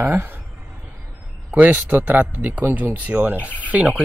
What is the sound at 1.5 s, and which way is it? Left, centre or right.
Speech, right.